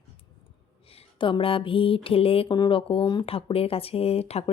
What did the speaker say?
তো আমরা ভিড় ঠেলে কোনো রকম ঠাকুরের কাছে ঠাকুরের।